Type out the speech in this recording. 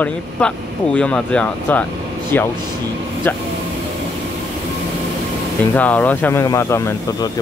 208不用嘛这样在礁溪站。停靠了，下面个嘛专门做做。